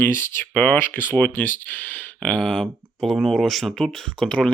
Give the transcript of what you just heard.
pH, кислотність поливного розчину. Тут контрольний.